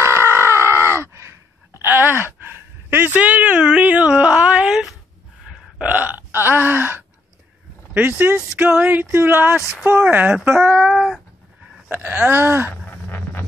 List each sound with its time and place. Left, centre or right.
0.0 s groan: right; by 4.9 s centre
5.9 s burping: centre
6.4 s gasp: right
7.9 s speech: right; by 11.1 s centre
11.9 s a sound: right
12.8 s a sound: left